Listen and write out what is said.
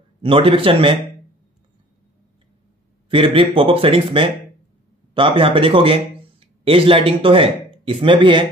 Notification में, फिर brief popup settings में, तो आप यहाँ पे देखोगे एज लाइटिंग तो है, इसमें भी है।